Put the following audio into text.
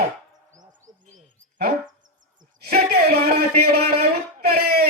हा? शके 1212 उत्तरे.